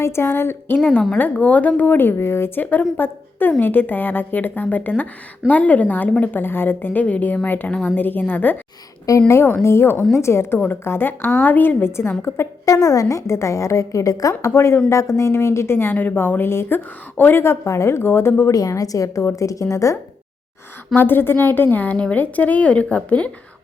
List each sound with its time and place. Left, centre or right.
0.0 s speech: left
1.2 s a woman's voice: left
9.0 s a woman's voice: left
9.4 s speech: left
12.6 s a woman's voice: left
18.5 s a woman's voice: left
20.9 s a woman's voice: left